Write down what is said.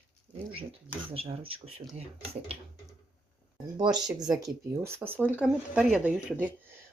І вже тоді зажарочку сюди сиплю. Борщик закипів з фасольками. Тепер я даю сюди.